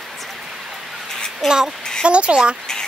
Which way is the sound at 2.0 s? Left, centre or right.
Right.